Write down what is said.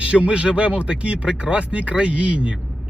Що ми живемо в такій прекрасній країні.